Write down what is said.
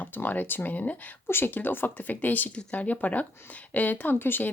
Yaptım ara çimenini. Bu şekilde ufak tefek değişiklikler yaparak tam köşeye